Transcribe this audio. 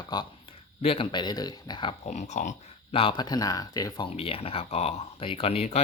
ก็ เลือกกันไปได้เลยนะครับ ผมของลาวพัฒนาเจฟองเบียร์นะครับ ก็แต่ตอนนี้ก็